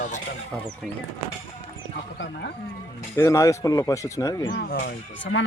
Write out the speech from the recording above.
ఆ పక్కన. ఏది నాగేశ్వరంలో ఫస్ట్ వచ్చినాయి ఇవి? సమాన.